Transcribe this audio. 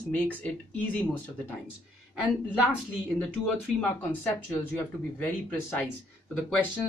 Makes it easy most of the times. And lastly, in the 2 or 3 mark conceptuals, you have to be very precise. So the questions